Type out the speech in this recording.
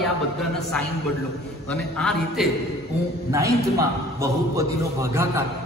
આ બધાના સાઈન બદલો અને આ રીતે હું નાઇન્થમાં બહુપદીનો ભાગાકાર.